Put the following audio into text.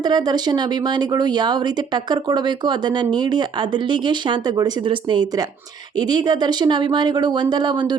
ನಂತರ ದರ್ಶನ್ ಅಭಿಮಾನಿಗಳು ಯಾವ ರೀತಿ ಟಕ್ಕರ್ ಕೊಡಬೇಕು ಅದನ್ನು ನೀಡಿ ಅಲ್ಲಿಗೆ ಶಾಂತಗೊಳಿಸಿದ್ರು ಸ್ನೇಹಿತರೆ. ಇದೀಗ ದರ್ಶನ್ ಅಭಿಮಾನಿಗಳು ಒಂದಲ್ಲ ಒಂದು.